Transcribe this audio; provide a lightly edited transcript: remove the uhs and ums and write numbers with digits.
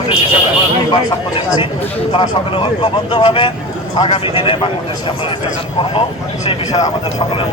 হিসেবে গড়ে তুলবার স্বপ্ন দেখছি। তারা সকলে ঐক্যবদ্ধভাবে আগামী দিনে বাংলাদেশকে আমরা রিপ্রেজেন্ট করবো, সেই বিষয়ে আমাদের সকলের।